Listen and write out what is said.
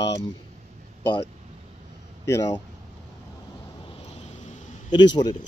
But, you know, it is what it is.